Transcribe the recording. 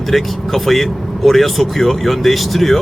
Direkt kafayı oraya sokuyor, yön değiştiriyor.